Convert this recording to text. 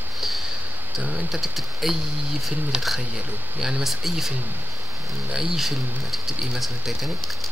تمام. انت بتكتب اي فيلم تتخيله، يعني مثلا اي فيلم، اي فيلم هتكتب إيه مثلا؟ تايتانيك.